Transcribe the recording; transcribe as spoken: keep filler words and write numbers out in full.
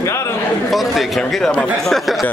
Got him. Fuck that camera. Get out of my face.